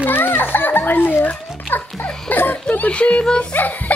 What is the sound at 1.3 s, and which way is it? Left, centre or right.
Speech, left.